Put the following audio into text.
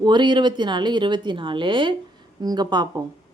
ஒரு 24 24. இங்கே பார்ப்போம்.